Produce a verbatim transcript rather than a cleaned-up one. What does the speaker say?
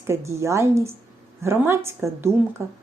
Діяльність, громадська думка.